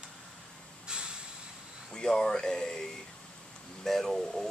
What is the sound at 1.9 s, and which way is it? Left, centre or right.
Speech, centre.